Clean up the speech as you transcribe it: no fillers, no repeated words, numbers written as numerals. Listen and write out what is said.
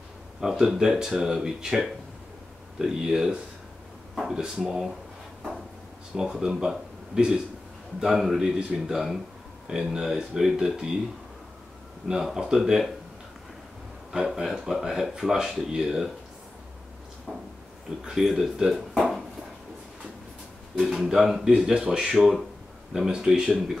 After that, we check the ears with a small, small cotton bud. This is done already, this has been done, and it's very dirty. Now after that, I have flushed the ear to clear the dirt. It's been done. This is just for show demonstration.